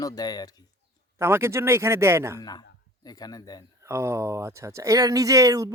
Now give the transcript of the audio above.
দেয় আর কি। তামাকের জন্য এখানে দেয় না? না, এখানে দেয় না। ও আচ্ছা আচ্ছা, এরা নিজের।